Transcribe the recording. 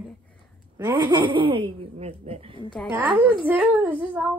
You missed it. Okay. I just do. This is all.